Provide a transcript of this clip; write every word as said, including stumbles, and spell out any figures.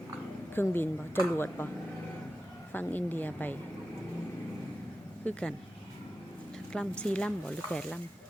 เครื่องบินบ่จรวดบ่ ฝั่งอินเดียไป คือกัน จักลำสี่ลำบ่หรือแปดลำ